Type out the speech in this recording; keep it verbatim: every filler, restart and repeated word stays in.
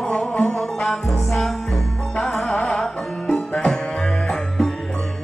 Tansah tak enteni.